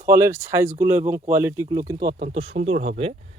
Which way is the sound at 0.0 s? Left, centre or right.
Centre.